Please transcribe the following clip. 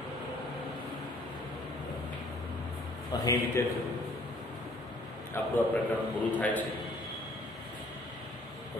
અહીં વિદ્યાર્થીઓ, આપણું આ પ્રકરણ પૂરું થાય છે.